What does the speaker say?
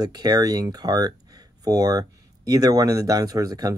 The carrying cart for either one of the dinosaurs that comes.